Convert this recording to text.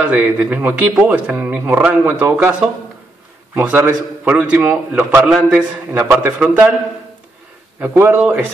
Del mismo equipo, está en el mismo rango en todo caso. Mostrarles por último los parlantes en la parte frontal, ¿de acuerdo?